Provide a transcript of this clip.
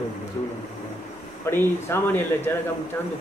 પણ એ સામાન્ય એટલે જરાક આમ ચાંદુ.